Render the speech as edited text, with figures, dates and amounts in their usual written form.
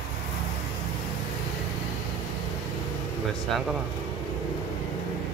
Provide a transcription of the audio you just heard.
Vừa sáng các bạn.